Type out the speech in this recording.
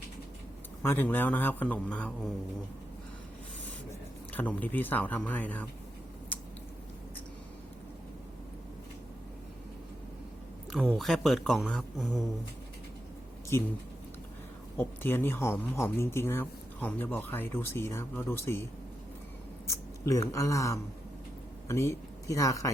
มาถึงแล้วนะครับ ขนมนะครับ โอ้ ขนมที่พี่สาวทำให้นะครับ โอ้แค่เปิดกล่องนะครับ โอ้โห กลิ่น อบเทียนนี่หอมหอมจริงๆนะครับ หอมจะบอกใครดูสีนะครับ เราดูสี เหลืองอลาม อันนี้ที่ทาไข่